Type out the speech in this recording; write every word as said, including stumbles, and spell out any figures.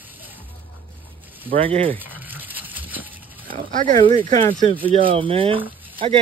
Bring it here. I got lit content for y'all, man. I got.